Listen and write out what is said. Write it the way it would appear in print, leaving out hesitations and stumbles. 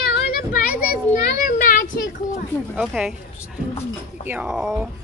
I want to buy this another magic one. Okay. You all.